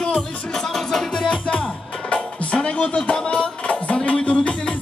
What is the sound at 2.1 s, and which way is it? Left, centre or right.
Music, left.